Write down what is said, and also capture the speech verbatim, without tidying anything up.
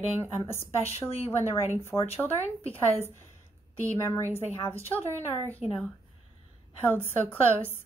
Um, especially when they're writing for children, because the memories they have as children are, you know, held so close.